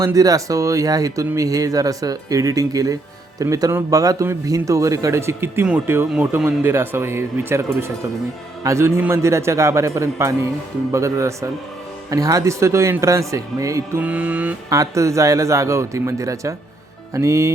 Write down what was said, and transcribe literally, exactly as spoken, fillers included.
मंदिर असावं ह्या हेतून मी हे जरासं एडिटिंग केले. तर मित्रांनो, बघा तुम्ही भिंत वगैरे कडेची किती मोठे मोठं मंदिर असावं हे विचार करू शकता तुम्ही. अजूनही मंदिराच्या गाभाऱ्यापर्यंत पाणी आहे, तुम्ही बघतच असाल. आणि हा दिसतोय तो एंट्रन्स आहे, म्हणजे इथून आत जायला जागा होती मंदिराच्या. आणि.